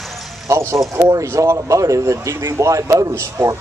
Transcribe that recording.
Also Corey's Automotive and DBY Motorsport.